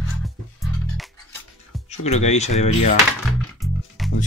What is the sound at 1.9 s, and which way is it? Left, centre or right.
Speech, centre.